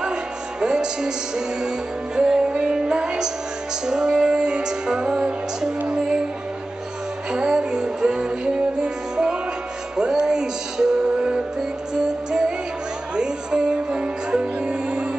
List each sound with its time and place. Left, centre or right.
0.0 s music: centre
7.2 s music: centre